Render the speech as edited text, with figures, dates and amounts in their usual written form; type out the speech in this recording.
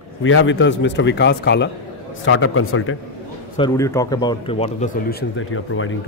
We have with us Mr. Vikas Kala, startup consultant. Sir, would you talk about what are the solutions that you are providing to